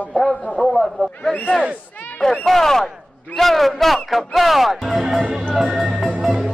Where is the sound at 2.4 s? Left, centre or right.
Centre.